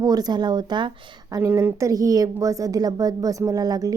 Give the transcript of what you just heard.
Bore झाला होता. आणि नंतर ही एक बस, आदिलाबाद बस मला लागली.